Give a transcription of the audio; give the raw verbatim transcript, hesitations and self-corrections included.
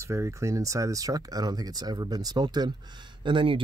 It's very clean inside this truck. I don't think it's ever been smoked in. And then you do